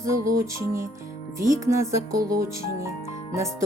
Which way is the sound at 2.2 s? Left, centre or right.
Right.